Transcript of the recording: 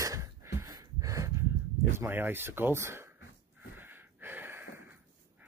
Here's my icicles.